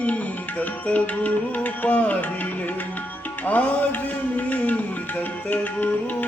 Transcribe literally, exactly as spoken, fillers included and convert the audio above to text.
दत्तगुरु पाहिले, आज मी दत्तगुरु.